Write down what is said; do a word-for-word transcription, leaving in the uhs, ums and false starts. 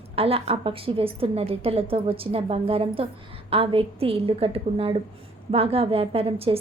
అలా ఆ పక్షి వేస్తున్న రెట్టలతో వచ్చిన బంగారంతో ఆ వ్యక్తి ఇల్లు కట్టుకున్నాడు. బాగా వ్యాపారం చేస్తూ.